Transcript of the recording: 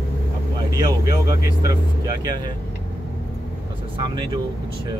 आपको आइडिया हो गया होगा कि इस तरफ क्या क्या है। अच्छा, सामने जो कुछ।